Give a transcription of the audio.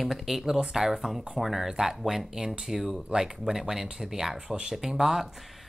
With 8 little styrofoam corners that went into, like, when it went into the actual shipping box.